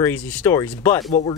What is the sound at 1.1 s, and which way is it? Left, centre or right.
Speech, centre.